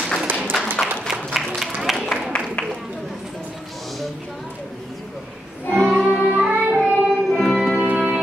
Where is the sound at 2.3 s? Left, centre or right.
Centre.